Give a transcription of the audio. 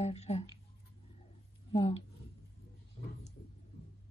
Mo.